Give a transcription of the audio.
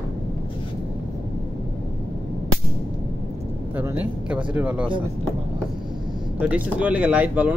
তার মানে ক্যাপাসিটি ভালো আছে। তো ডিসচার্জ করলে লাইট ভালো।